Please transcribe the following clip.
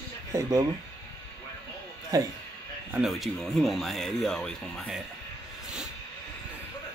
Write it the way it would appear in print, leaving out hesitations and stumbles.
Hey, Bubba. Hey, I know what you want. He want my hat. He always want my hat.